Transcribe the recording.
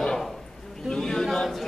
Do you not